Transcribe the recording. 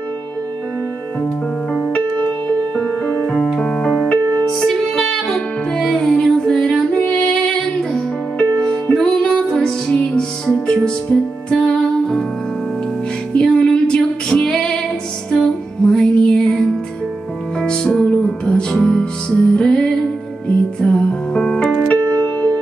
Si me vo' bene overamente, nun me facisse cchiù aspettà. Io non ti ho chiesto mai niente, solo pace e serenità.